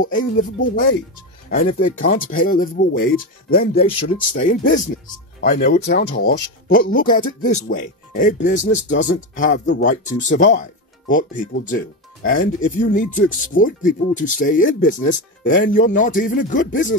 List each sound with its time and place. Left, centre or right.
1.5 s speech: left